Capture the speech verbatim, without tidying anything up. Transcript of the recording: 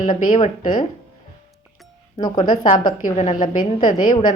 ಬೇವಟ್ಟು ನೋಕೊರ್ದ ಸಾಬಕ್ಕಿ ಉಡ ನಲ್ಲ ಬೆಂತದೆ. ಉಡ.